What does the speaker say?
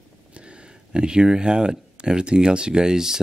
And here you have it. Everything else you guys